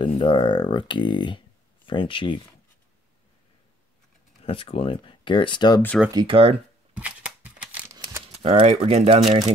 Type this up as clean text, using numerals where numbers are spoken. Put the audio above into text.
Bendar, rookie. Frenchy. That's a cool name. Garrett Stubbs, rookie card. All right, we're getting down there. I think